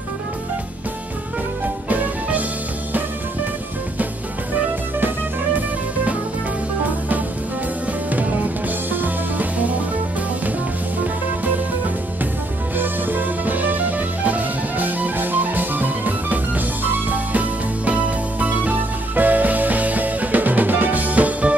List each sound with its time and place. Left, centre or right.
1.9 s music: right
8.9 s music: right
12.7 s music: right